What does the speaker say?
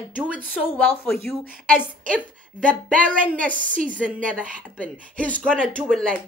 Do it so well for you as if the barrenness season never happened. He's gonna do it like